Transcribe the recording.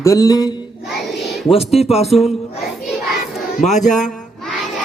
गल्ली वस्तीपासून माझ्या.